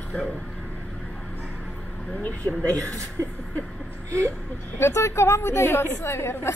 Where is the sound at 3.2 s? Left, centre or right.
Right.